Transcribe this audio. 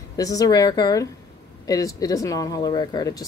This is a rare card. It is a non-holo rare card. It just